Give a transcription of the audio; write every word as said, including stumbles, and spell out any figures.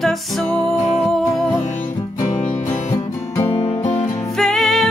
Sår. Vem